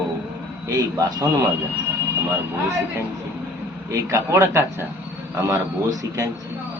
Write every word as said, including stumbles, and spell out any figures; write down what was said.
এই বাসন মাজা আমার বউ শিখাইছে, এই কাপড় কাচা আমার বউ শিখাইছে।